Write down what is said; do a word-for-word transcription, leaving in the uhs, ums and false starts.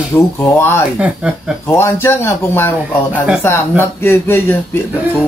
គ្រូក្រហើយក្រអញ្ចឹងពុកម៉ែបងប្អូនអាភាសាអាណិតគេពេកពាក្យតែគ្រូ។